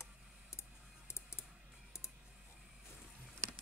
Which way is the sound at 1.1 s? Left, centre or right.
Left.